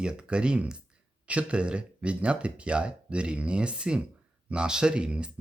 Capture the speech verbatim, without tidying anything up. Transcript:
Є така рівність. чотири відняти п'ять дорівнює сім. Наша рівність.